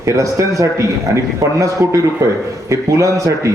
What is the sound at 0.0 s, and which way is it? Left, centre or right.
A man's voice, right.